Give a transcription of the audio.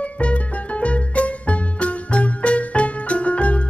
(no speech)